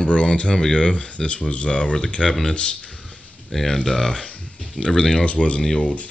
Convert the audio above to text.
A long time ago, this was where the cabinets and everything else was in the old